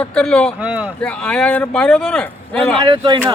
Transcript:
કરી લો કે આયા એને માર્યો તો ને. માર્યો તો એને.